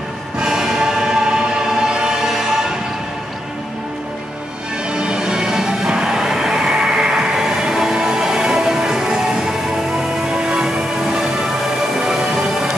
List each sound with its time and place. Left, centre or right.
0.4 s music: centre
4.9 s music: centre